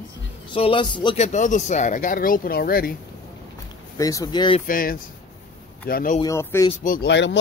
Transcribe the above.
So let's look at the other side. I got it open already. Facebook Gary fans, y'all know we on Facebook. Light them